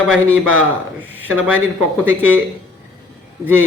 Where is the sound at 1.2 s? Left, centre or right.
Centre.